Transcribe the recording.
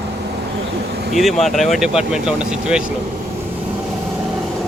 ఇది మా డ్రైవర్ డిపార్ట్మెంట్లో ఉన్న సిచ్యువేషన్.